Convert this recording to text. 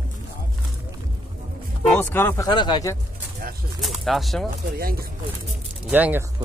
Мост, коробка qanaqa, aka? Yaxshi, zo'r. Yaxshimi? Motor yangi qilib qo'yibdi. Yangi qilib.